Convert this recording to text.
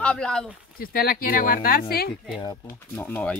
Hablado. Si usted la quiere guardar, sí. No, no, ahí.